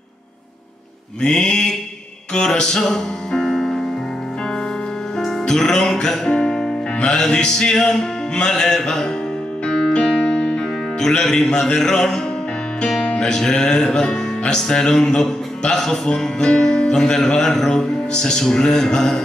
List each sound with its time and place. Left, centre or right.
1.2 s music: centre
5.1 s music: centre